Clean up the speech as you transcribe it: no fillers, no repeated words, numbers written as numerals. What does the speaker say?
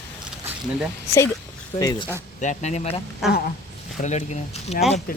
നിന്റെ? സെയ്ത്. ചെയ്തു. ചേട്ടനനിയന്മാരാ? എത്രയല്ലേ പഠിക്കുന്നത്? ഞാൻ.